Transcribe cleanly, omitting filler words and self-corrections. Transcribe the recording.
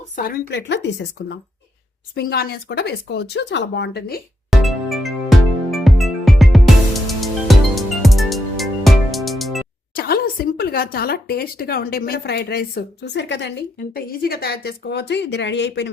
Serving ప్లేట్లో తీసేసుకుందాం. Spring onions కూడా వేసుకోవచ్చు, చాలా బాగుంటుంది. చాలా సింపుల్గా చాలా టేస్ట్గా ఉండే మీ ఫ్రైడ్ రైస్ చూసారు కదండి, ఎంత ఈజీగా తయారు చేసుకోవచ్చు. ఇది రెడీ అయిపోయిన.